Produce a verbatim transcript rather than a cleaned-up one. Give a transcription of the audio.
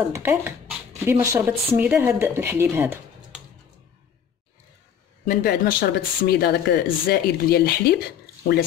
الدقيق بما شربت السميده هاد الحليب هذا. من بعد ما شربت السميده داك الزائد ديال الحليب ولا.